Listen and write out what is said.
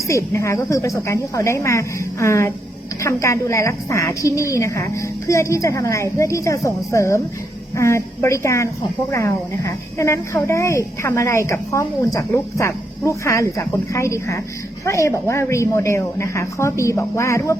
10นะคะก็คือประสบการณ์ที่เขาได้มา ทำการดูแลรักษาที่นี่นะคะ เพื่อที่จะทำอะไรเพื่อที่จะส่งเสริม บริการของพวกเรานะคะ ดังนั้นเขาได้ทำอะไรกับข้อมูลจากลูกค้าหรือจากคนไข้ดีคะ ข้อ A บอกว่า remodel นะคะ ข้อ B บอกว่ารวบ